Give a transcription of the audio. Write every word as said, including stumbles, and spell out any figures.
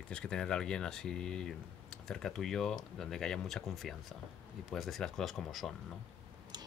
Tienes que tener a alguien así cerca tuyo donde haya mucha confianza y puedes decir las cosas como son, ¿no?